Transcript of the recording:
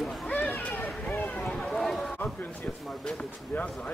Können Sie jetzt mal bitte zu der Seite.